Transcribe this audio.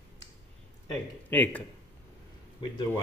Egg. Egg. With the white.